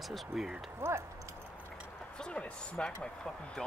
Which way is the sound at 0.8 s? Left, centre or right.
Right.